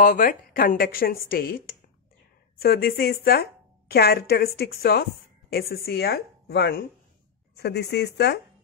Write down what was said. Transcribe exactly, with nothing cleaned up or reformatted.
Forward conduction state. So this is the characteristics of S C R one. So this is the